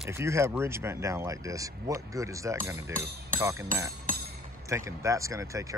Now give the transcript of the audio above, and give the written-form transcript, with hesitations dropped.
If you have ridge vent down like this, what good is that gonna do? Caulking that, thinking that's gonna take care